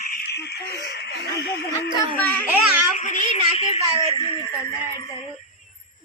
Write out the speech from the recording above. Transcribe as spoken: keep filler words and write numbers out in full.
ఏ ఆపురి, నాకే బాగా వచ్చింది, మీరు తొందర పెడతారు.